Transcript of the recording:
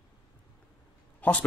Hospital.